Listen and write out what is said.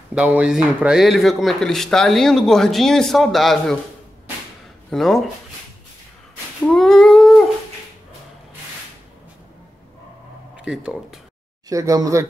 Dá um oizinho pra ele, ver como é que ele está. Lindo, gordinho e saudável. Não? Fiquei tonto. Chegamos aqui.